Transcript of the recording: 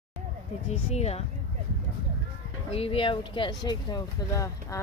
Did you see that? Will you be able to get a signal for the